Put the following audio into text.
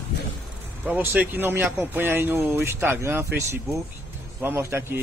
Para você que não me acompanha aí no Instagram, Facebook, vou mostrar aqui.